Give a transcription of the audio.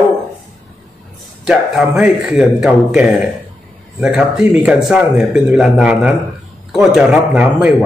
จะทำให้เขื่อนเก่าแก่ นะครับที่มีการสร้างเนี่ยเป็นเวลานานนั้นก็จะรับน้ำไม่ไหว